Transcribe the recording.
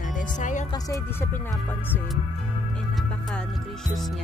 Natin. Sayang kasi di siya pinapansin. Eh, napaka-nutritious niya.